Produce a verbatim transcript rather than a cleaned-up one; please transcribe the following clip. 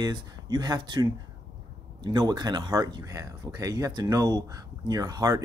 Is you have to know what kind of heart you have, okay? You have to know your heart.